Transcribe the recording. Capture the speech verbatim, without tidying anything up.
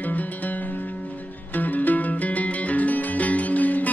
(no speech)